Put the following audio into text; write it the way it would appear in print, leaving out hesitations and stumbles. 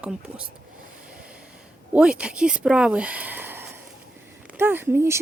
Компост. Ой, такі справи. Та мені ще.